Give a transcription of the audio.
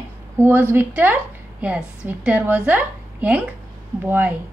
Who was Victor? Yes, Victor was a young boy.